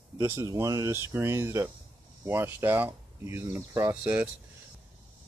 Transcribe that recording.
This is one of the screens that washed out using the process.